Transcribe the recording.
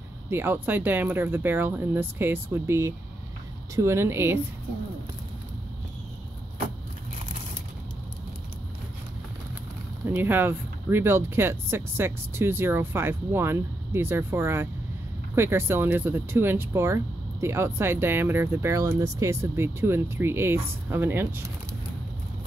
The outside diameter of the barrel in this case would be 2 1/8. And you have rebuild kit 662051. These are for Quaker cylinders with a 2-inch bore. The outside diameter of the barrel in this case would be 2 3/8 of an inch.